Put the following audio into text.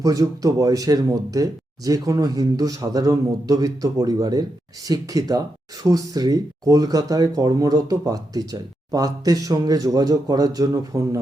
উপযুক্ত বয়সের মধ্যে যে কোনো হিন্দু সাধারণ মধ্যবিত্ত পরিবারের শিক্ষিতা, সুশ্রী, কলকাতায় কর্মরত পাত্রী চাই। পাত্রের সঙ্গে যোগাযোগ করার জন্য ফোন।